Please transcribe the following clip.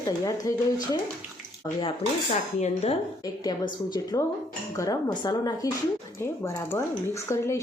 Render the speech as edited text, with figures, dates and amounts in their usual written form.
તૈયાર થઈ ગયું છે. હવે આપણે શાકની અંદર 1 ટેબલસ્પૂન જેટલો ગરમ મસાલો નાખીશું અને બરાબર મિક્સ કરી લઈશું.